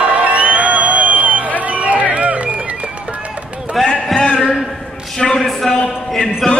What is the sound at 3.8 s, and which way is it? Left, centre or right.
Speech, centre.